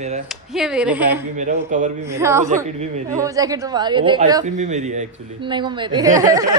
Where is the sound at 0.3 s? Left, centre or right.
Centre.